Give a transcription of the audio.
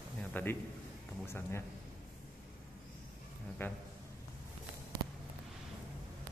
Yang tadi tembusannya, ya kan.